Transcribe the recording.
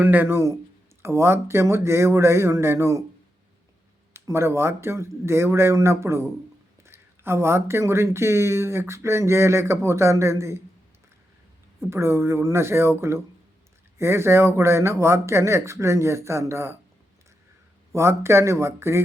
ఉండెను, వాక్యము దేవుడై ఉండెను. మరి వాక్యం దేవుడై ఉన్నప్పుడు ఆ వాక్యం గురించి ఎక్స్ప్లెయిన్ చేయలేకపోతాండ్రేంది ఇప్పుడు ఉన్న సేవకులు? ఏ సేవకుడైనా వాక్యాన్ని ఎక్స్ప్లెయిన్ చేస్తాన్రా? వాక్యాన్ని.